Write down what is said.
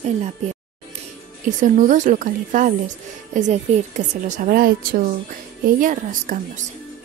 En la piel. Y son nudos localizables, es decir, que se los habrá hecho ella rascándose.